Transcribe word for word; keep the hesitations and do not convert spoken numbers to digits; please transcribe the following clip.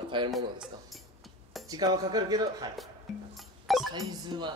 買えるものですか？時間はかかるけど、はい。サイズは。